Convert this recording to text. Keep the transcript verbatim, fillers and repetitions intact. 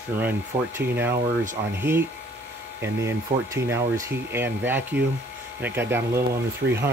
Run fourteen hours on heat, and then fourteen hours heat and vacuum, and it got down a little under three hundred.